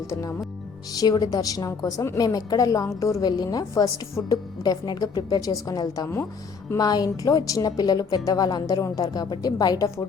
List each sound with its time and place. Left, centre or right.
0.1 s a woman's voice: left
0.9 s a woman's voice: left